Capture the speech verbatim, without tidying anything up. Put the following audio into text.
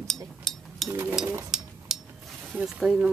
Sí. Y ya ves, yo estoy nomás.